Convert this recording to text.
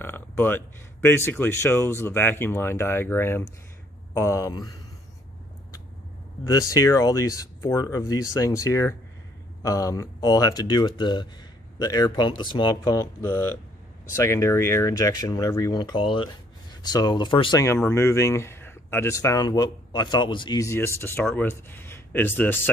But basically shows the vacuum line diagram. This here, all these four of these things here, all have to do with the air pump, the smog pump, the secondary air injection, whatever you want to call it. So the first thing I'm removing, I just found what I thought was easiest to start with, is this.